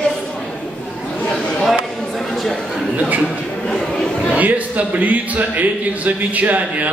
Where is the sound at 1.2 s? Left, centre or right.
Left.